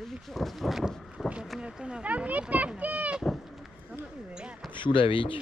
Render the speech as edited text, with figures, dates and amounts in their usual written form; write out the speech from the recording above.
Všude, viď?